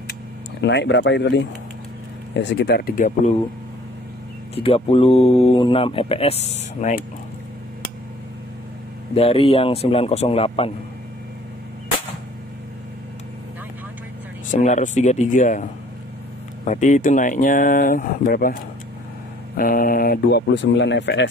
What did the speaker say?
Naik berapa itu tadi? Ya sekitar 36 fps naik dari yang 908. 933. Berarti itu naiknya berapa? 29 fps.